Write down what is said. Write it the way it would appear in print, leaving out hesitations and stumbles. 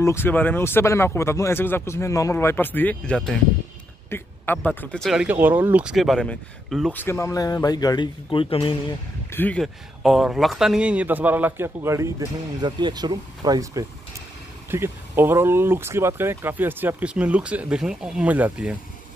Looks के बारे में। उससे पहले मैं आपको बता दूं, ऐसे कुछ आपको इसमें नॉर्मल वाइपर्स दिए जाते हैं, ठीक। अब बात करते हैं गाड़ी के ओवरऑल लुक्स के बारे में। लुक्स के मामले में भाई गाड़ी की कोई कमी नहीं है, ठीक है। और लगता नहीं है ये 10-12 लाख की आपको गाड़ी देखने को मिल जाती है ex showroom price पे, ठीक है। ओवरऑल लुक्स की बात करें, काफ़ी अच्छी आपको इसमें लुक्स देखने को मिल जाती है।